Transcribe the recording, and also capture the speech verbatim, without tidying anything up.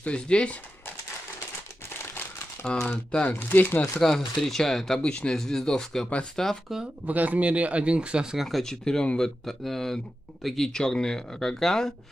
Что здесь? А, так, здесь нас сразу встречает обычная звездовская подставка в размере один к ста сорока четырём, вот э, такие черные рога.